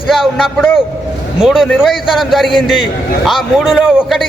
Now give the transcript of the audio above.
ఉన్నప్పుడు 3 నిర్వహించడం జరిగింది. ఆ 3లో ఒకటి.